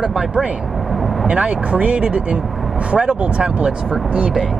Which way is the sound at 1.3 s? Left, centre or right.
Right.